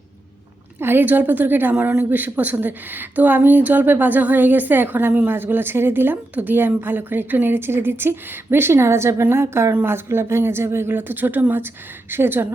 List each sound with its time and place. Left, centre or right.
0.8 s a woman's voice: right